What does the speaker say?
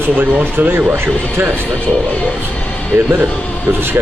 They launched today, Russia. It was a test. That's all that was. They admitted it. It was a